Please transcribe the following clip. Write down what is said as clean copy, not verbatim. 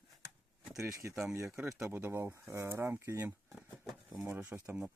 Трішки там є крихта, бо давав рамки їм, то може щось там.